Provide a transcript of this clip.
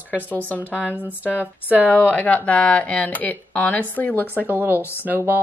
Crystals sometimes and stuff. So I got that, and it honestly looks like a little snowball.